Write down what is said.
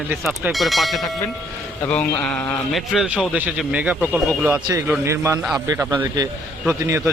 Subscribe করে পাশে থাকবেন এবং মেট্রো রেল সহ দেশের যে মেগা প্রকল্পগুলো আছে এগুলোর নির্মাণ আপডেট আপনাদেরকে প্রতিনিয়ত।